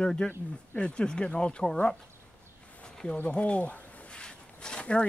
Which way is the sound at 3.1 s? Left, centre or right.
Left.